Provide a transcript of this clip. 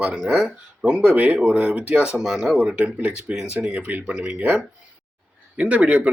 பாருங்கள். ரொம்பவே ஒரு வித்தியாசமான ஒரு டெம்பிள் எக்ஸ்பீரியன்ஸை நீங்கள் ஃபீல் பண்ணுவீங்க. இந்த வீடியோ.